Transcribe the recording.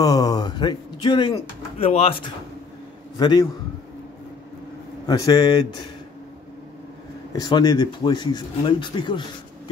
Oh, right. During the last video, I said it's funny the places loudspeakers.